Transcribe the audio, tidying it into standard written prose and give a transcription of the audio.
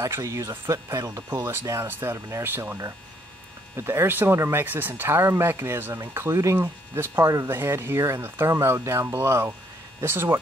Actually use a foot pedal to pull this down instead of an air cylinder. But the air cylinder makes this entire mechanism, including this part of the head here and the thermode down below, this is what